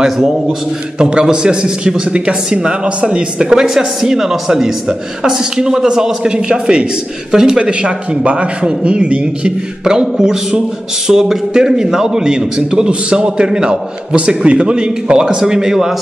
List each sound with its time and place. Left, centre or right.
0.0 s a man's voice: centre